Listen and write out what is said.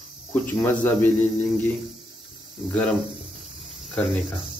कुछ मज़ा भी ले लेंगे गरम करने का।